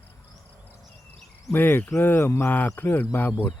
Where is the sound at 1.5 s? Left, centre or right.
Left.